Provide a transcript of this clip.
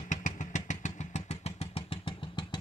(no speech)